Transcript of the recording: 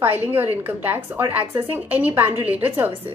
Filing your income tax or accessing any PAN related services.